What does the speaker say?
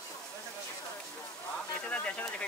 对，现在点，现在就可以。